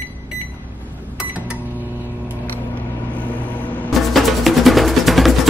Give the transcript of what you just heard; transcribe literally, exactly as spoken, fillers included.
(no speech)